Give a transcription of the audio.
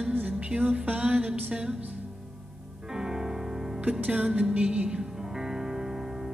And purify themselves. Put down the needle.